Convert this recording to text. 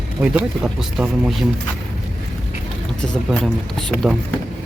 Ой, давайте так поставимо їм. Це заберемо так сюди.